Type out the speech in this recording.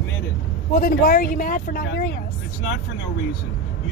Admit it. Well, then why are you mad for not hearing us? It's not for no reason.